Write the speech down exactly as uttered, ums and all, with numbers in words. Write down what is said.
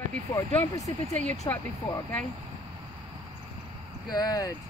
Before. Don't precipitate your trot before, okay? Good.